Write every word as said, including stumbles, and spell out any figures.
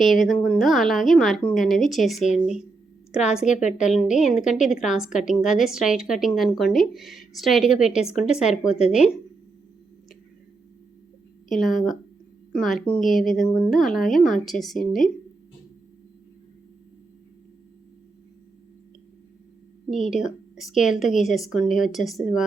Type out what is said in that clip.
ఏ విధంగా ఉందో అలాగే మార్కింగ్ అనేది చేసేయండి. క్రాస్గా పెట్టాలండి, ఎందుకంటే ఇది క్రాస్ కటింగ్. అదే స్ట్రైట్ కటింగ్ అనుకోండి, స్ట్రైట్గా పెట్టేసుకుంటే సరిపోతుంది. ఇలాగా మార్కింగ్ ఏ విధంగా ఉందో అలాగే మార్క్ చేసేయండి. నీట్గా స్కేల్తో గీసేసుకోండి, వచ్చేస్తుంది.